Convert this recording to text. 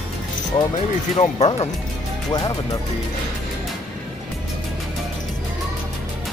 Well, maybe if you don't burn them, we'll have enough to eat.